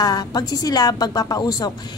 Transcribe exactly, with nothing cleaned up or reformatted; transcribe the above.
Pagsisilab, pagpapausok.